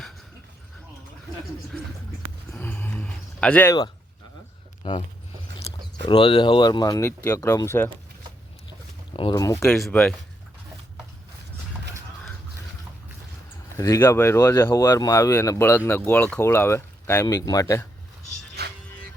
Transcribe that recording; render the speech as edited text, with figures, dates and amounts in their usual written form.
આજે આવ્યા? હા, રોજ સવારમાં નિત્યક્રમ છે અમારો. મુકેશભાઈ, જીગાભાઈ રોજ સવારમાં આવી અને બળદને ગોળ ખવડાવે કાયમિક માટે.